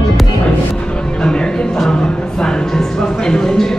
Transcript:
American founder, scientist, inventor.